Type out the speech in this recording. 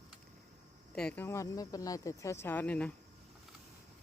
แต่กลางวันไม่เป็นไรแต่เช้าๆเนี่ยนะ